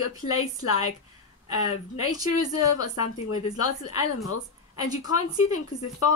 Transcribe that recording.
A place like a nature reserve or something where there's lots of animals and you can't see them because they're far.